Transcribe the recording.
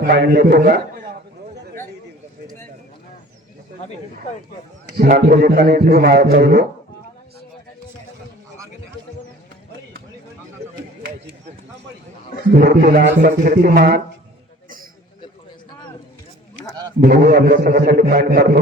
Point नेतो का? शांततेने एंट्री मारता येतो. मूर्ती लाल पण कीर्तिमान. बघूया आपल्या संघासाठी पॉईंट काढतो.